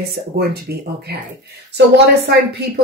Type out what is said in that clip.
It's going to be okay. So water sign people.